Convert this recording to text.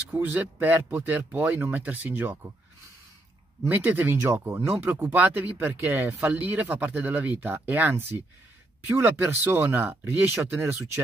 Scuse per poter poi non mettersi in gioco. Mettetevi in gioco, non preoccupatevi, perché fallire fa parte della vita e anzi, più la persona riesce a ottenere successo,